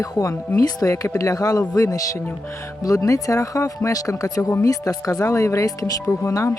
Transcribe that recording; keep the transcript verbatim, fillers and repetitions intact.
Єрихон, місто, яке підлягало винищенню. Блудниця Рахав, мешканка цього міста, сказала єврейським шпигунам,